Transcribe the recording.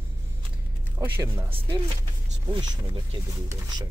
18. Spójrzmy, do kiedy był ten przekaz.